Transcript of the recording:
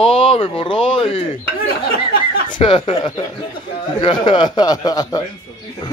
Fome, por Rodri.